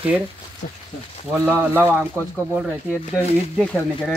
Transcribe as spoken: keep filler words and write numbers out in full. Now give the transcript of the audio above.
फिर वो love love अंकुश को बोल रहे थे, युद्ध युद्ध खेलने के।